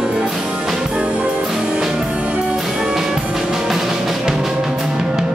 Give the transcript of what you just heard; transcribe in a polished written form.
(no speech)